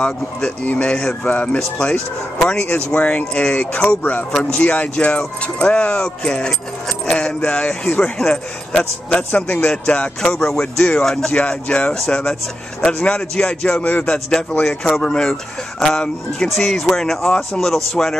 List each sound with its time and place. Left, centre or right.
0.7 s speech: left
10.2 s speech: centre